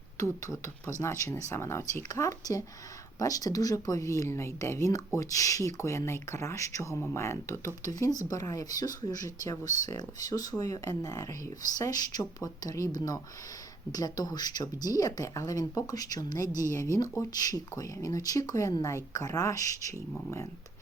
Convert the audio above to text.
Тут от позначений саме на цій карті, бачите, дуже повільно йде, він очікує найкращого моменту, тобто він збирає всю свою життєву силу, всю свою енергію, все, що потрібно для того, щоб діяти, але він поки що не діє, він очікує найкращий момент.